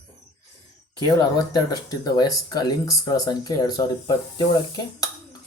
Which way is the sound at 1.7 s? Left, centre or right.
Centre.